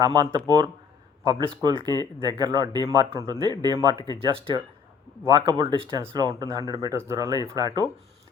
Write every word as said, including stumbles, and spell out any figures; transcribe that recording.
Ramanthapur public స్కూల్కి దగ్గరలో డీమార్ట్ ఉంటుంది. డీమార్ట్కి జస్ట్ వాకబుల్ డిస్టెన్స్లో ఉంటుంది, హండ్రెడ్ మీటర్స్ దూరంలో ఈ ఫ్లాటు.